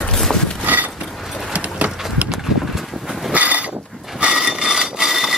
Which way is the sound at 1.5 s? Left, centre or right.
Right.